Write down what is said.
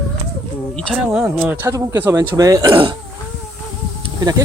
이 차량은 차주분께서 맨 처음에 그냥.